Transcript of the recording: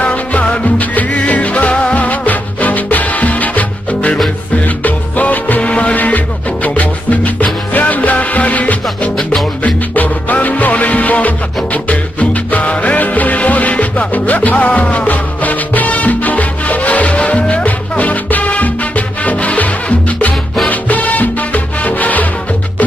Maluquita. Pero es celoso tu marido, como se ensucia la carita. No le importa, no le importa, porque tu cara es muy bonita. ¡Eja!